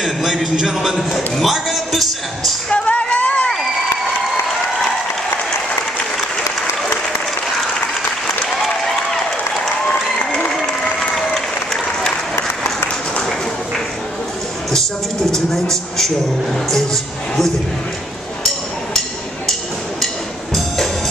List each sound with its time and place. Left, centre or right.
0.0 s a man's voice: centre
2.7 s a sound: left
8.6 s applause: centre
14.7 s a sound: centre
16.5 s music: centre
20.5 s music: centre